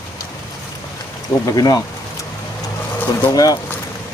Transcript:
ตกแล้วพี่น้อง ฝนตกแล้ว